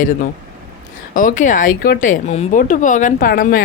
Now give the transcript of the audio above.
Okay, ആയിക്കോട്ടെ, മുമ്പോട്ട് പോകാൻ പണം.